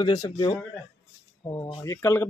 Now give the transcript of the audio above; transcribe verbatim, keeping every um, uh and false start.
दे सकते हो। और ये कल।